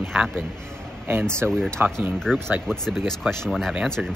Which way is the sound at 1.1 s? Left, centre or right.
Right.